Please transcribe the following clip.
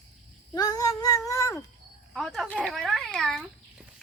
เงื้องเงื้องเงื้องเงื้อง เอาเจ้าแสกไว้ได้ยัง